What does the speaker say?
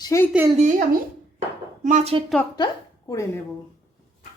সেই তেল দিয়েই আমি মাছের টকটা করে নেব।